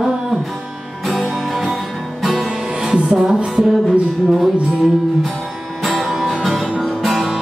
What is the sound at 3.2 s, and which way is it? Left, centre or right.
Music, right.